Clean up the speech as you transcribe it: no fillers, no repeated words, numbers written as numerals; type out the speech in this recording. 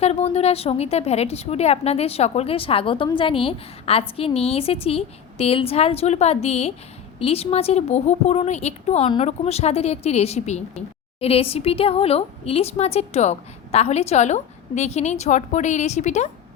নমস্কার বন্ধুরা, সঙ্গীতা ভ্যারাইটিস ফুডে আপনাদের সকলকে স্বাগতম জানিয়ে আজকে নিয়ে এসেছি তেল ঝাল ঝোল বাদ দিয়ে ইলিশ মাছের বহু পুরনো একটু অন্যরকম স্বাদের একটি রেসিপি। রেসিপিটা হলো ইলিশ মাছের টক। তাহলে চলো দেখে নিই ঝটপট এই রেসিপিটা।